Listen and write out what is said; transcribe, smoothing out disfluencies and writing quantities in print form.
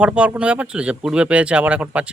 ঘর পাওয়ার কোনো ব্যাপার ছিল যে পূর্বে পেয়েছে আবার এখন পাচ্ছে?